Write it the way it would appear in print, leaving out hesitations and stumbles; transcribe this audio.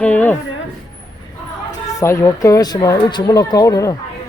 Xav yuav kawg tab sis mas wb tsis muaj lauj kaub li na.